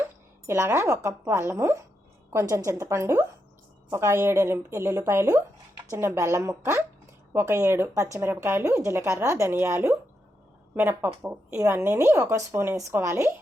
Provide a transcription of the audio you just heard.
ఇలాగా ఒక కప్పు అల్లము, కొంచెం చింతపండు, ఒక 7 ఎల్లుల్లిపాయలు, చిన్న బెల్లం ముక్క, ఒక 7 పచ్చిమిరపకాయలు, జీలకర్ర, ధనియాలు, మినప్పప్పు ఇవన్నీ ఒక స్పూన్ వేసుకోవాలి.